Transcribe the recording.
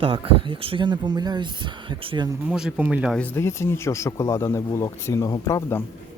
Так, якщо я не помиляюсь, якщо я може і помиляюсь, здається, нічого шоколада не було акційного, правда?